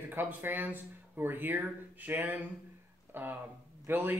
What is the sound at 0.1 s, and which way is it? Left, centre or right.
Speech, right.